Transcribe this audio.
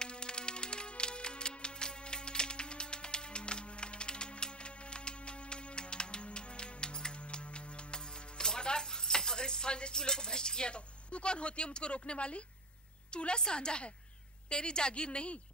खबरदार, अगर इस सांझे चूल्हे को भ्रष्ट किया तो। तू कौन होती है मुझको रोकने वाली? चूल्हा सांझा है, तेरी जागीर नहीं।